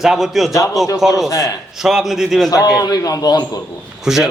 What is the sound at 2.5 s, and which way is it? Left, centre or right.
Speech, left.